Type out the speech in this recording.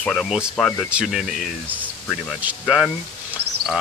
For the most part, the tuning is pretty much done.